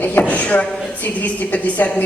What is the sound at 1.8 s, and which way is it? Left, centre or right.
Speech, left.